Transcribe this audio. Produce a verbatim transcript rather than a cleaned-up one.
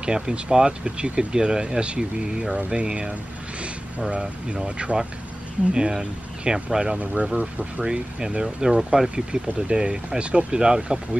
Camping spots, but you could get a S U V or a van or a, you know, a truck Mm-hmm. and camp right on the river for free. And there, there were quite a few people today. I scoped it out a couple weeks.